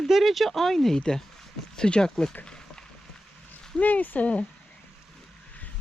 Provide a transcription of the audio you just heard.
Derece aynıydı sıcaklık. Neyse.